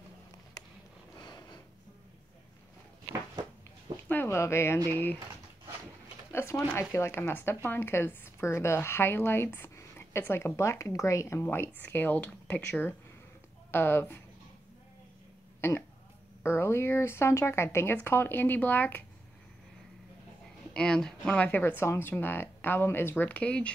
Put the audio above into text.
I love Andy. This one I feel like I messed up on because for the highlights, it's like a black, gray, and white scaled picture of an earlier soundtrack. I think it's called Andy Black. And one of my favorite songs from that album is Ribcage.